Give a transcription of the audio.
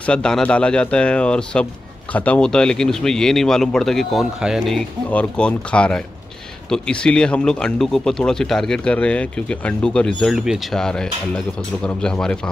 साथ दाना डाला जाता है और सब ख़त्म होता है, लेकिन उसमें ये नहीं मालूम पड़ता कि कौन खाया नहीं और कौन खा रहा है। तो इसीलिए हम लोग अंडू के ऊपर थोड़ा सी टारगेट कर रहे हैं, क्योंकि अंडू का रिज़ल्ट भी अच्छा आ रहा है अल्लाह के फजल करम से हमारे फार्म।